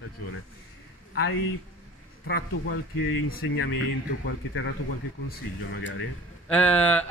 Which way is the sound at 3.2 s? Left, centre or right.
Left.